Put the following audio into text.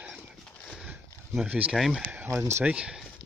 Murphy's game, hide and seek.